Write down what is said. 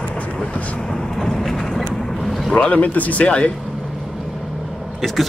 Siluetas. Probablemente sí sea, ¿eh? Es que